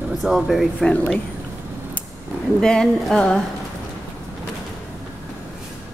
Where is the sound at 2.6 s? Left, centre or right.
Centre.